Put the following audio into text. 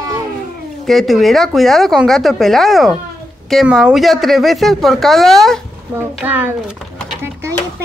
Que tuviera cuidado con Gato Pelado, que maulla tres veces por cada bocado.